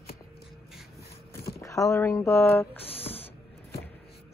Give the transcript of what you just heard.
Coloring books.